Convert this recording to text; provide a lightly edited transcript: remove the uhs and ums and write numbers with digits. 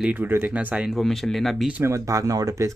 Video देखना, सारी information लेना, बीच में मत भागना ऑर्डर प्लेस।